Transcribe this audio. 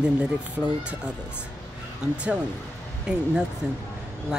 Then let it flow to others. I'm telling you, ain't nothing like.